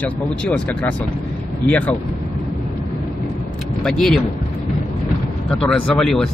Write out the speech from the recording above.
Сейчас получилось, как раз вот ехал по дереву, которое завалилось.